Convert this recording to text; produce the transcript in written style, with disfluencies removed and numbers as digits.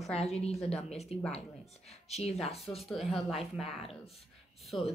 Tragedies of domestic violence. She is our sister and her life matters. So.